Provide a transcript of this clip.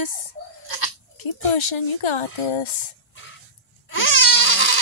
Keep pushing. You got this.